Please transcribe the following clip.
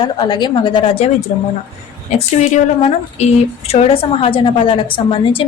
అలాగే మగధ రాజ్య విజృంభణ. నెక్స్ట్ వీడియోలో మనం ఈ షోడశ మహాజనపదాలకు సంబంధించి